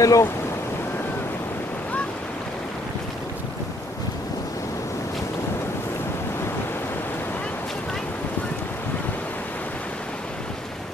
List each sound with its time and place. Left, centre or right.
0.0 s speech: left